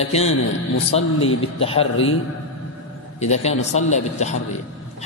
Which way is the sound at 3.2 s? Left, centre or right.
Centre.